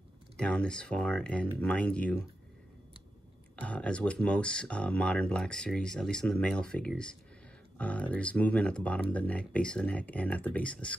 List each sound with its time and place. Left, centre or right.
0.4 s speech: centre
3.6 s speech: centre